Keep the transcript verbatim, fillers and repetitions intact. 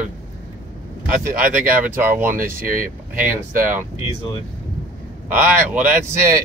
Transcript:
I think I think Avatar won this year, hands down. Easily. All right, well, that's it.